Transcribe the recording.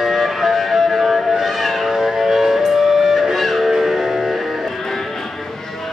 (no speech)